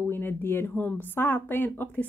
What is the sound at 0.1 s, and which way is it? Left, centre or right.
Speech, left.